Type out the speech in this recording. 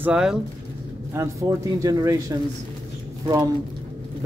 Exile and 14 generations from.